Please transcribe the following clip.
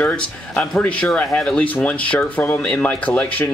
Shirts. I'm pretty sure I have at least one shirt from them in my collection.